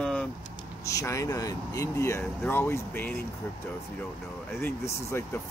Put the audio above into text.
China and India, they're always banning crypto if you don't know. I think this is like the